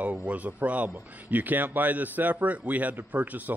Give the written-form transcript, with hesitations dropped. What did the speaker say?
Was a problem. You can't buy this separate. We had to purchase the